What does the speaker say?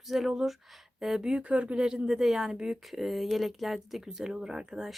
güzel olur. Büyük örgülerinde de, yani büyük yeleklerde de güzel olur arkadaşlar.